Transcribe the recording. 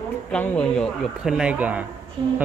钢轮有喷那个啊。